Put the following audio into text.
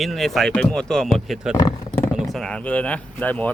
มิ้นใส่ไปมั่วตัวหมดเห็ดเถิดสนุกสนานไปเลยนะ ได้หมด